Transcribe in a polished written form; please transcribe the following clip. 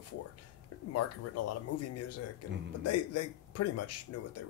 Before. Mark had written a lot of movie music, but they pretty much knew what they